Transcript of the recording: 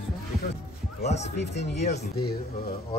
Because last 15 years they.